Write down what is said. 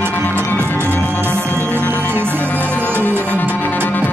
Seninleyiz evelallah.